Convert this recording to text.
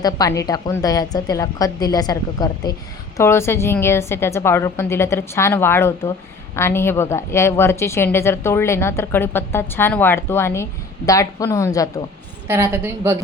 तर पाणी टाकून दह्याचं त्याला खत दिल्यासारखं करते. थोडंसं झिंगे असते त्याचं पावडर पण दिलं तर छान वाढ होतो. आणि हे बघा, या वरचे शेंडे जर तोडले ना तर कढीपत्ता छान वाढतो आणि दाट पण होऊन जातो. तर आता तुम्ही बघ.